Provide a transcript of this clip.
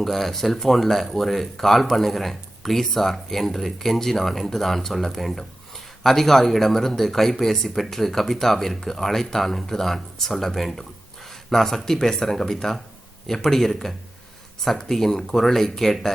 உங்கள் செல்போனில் ஒரு கால் பண்ணுகிறேன் ப்ளீஸ் சார் என்று கெஞ்சினான் என்று தான் சொல்ல வேண்டும். அதிகாரியிடமிருந்து கைபேசி பெற்று கவிதாவிற்கு அழைத்தான் என்று தான் சொல்ல வேண்டும். நான் சக்தி பேசுகிறேன் கவிதா, எப்படி இருக்க? சக்தியின் குரலை கேட்ட